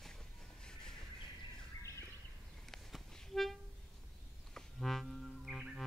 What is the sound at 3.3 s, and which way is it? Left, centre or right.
Music, centre.